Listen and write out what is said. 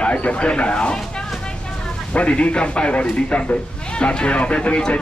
来，重点来啊！我伫你讲拜五，伫你讲买，人客哦，欲转去。